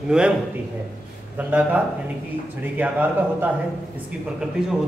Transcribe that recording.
म्यूएम होती है। दंडाकार यानी कि छड़ी के आकार का होता है। इसकी प्रकृति जो।